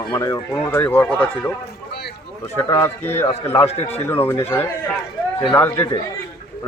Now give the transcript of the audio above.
মানে 15 তারিখ হওয়ার কথা ছিল, তো সেটা আজকে লাস্ট ডেট ছিল নমিনেশনের। সেই লাস্ট ডেটে।